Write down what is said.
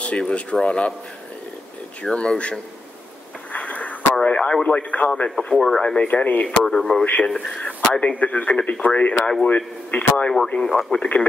Was drawn up. It's your motion. All right, I would like to comment before I make any further motion. I think this is going to be great, and I would be fine working with the committee.